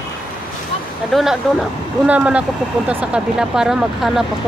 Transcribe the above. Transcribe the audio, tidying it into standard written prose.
Doon naman ako pupunta sa kabila para maghanap ako.